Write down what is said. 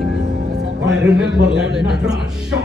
But I remember that Nataraj.